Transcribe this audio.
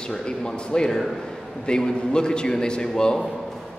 Or 8 months later, they would look at you and they say, well,